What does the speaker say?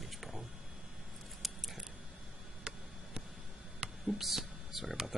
Each problem. Okay. Oops, sorry about that.